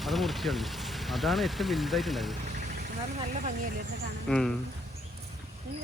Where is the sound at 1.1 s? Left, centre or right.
Centre.